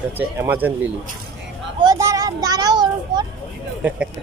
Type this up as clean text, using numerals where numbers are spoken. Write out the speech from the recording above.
এটা হচ্ছে Amazon lily. ও দাঁড়া দাঁড়াও ওর উপর।